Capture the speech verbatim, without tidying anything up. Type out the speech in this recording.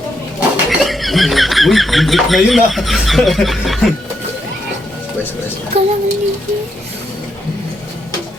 Uy, muntik na yun ah. Sabay, sabay, sabay. Kailangan.